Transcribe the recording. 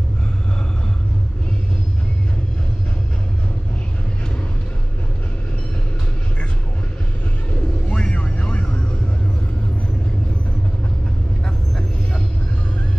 Eschborn. Ui, ui, ui, ui, ui.